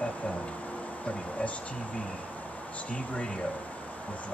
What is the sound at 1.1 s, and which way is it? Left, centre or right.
Speech, left.